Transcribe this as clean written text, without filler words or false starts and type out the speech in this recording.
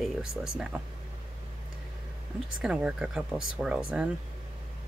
Useless now. I'm just going to work a couple swirls in.